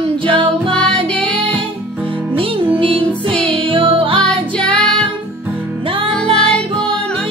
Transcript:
Jauh made ning ning seo ajang nalai.